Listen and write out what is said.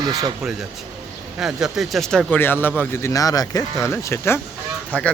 সব পড়ে যাচ্ছে। হ্যাঁ, যতই চেষ্টা করি আল্লাহ পাক যদি না রাখে তাহলে সেটা থাকা।